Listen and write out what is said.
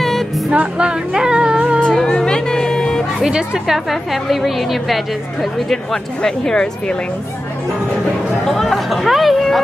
Not long now. 2 minutes. We just took off our family reunion badges because we didn't want to hurt Hero's feelings. Hello. Hi, Hero.